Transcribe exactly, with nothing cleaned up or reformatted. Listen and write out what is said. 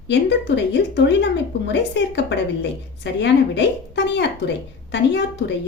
எந்த துறையில் தொழிலமைப்பு முறை சேர்க்கப்படவில்லை? சரியான விடை தனியார் துறை. தனியார் துறையில்.